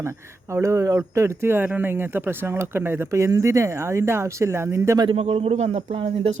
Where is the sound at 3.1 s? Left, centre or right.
Right.